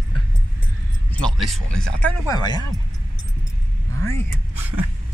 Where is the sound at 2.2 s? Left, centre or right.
Centre.